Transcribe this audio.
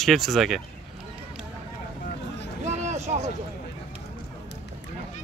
Kelibsiz, aka.